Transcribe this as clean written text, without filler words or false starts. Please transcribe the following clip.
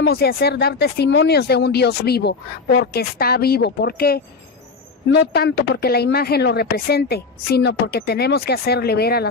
De hacer, dar testimonios de un Dios vivo, porque está vivo. ¿Por qué? No tanto porque la imagen lo represente, sino porque tenemos que hacerle ver a las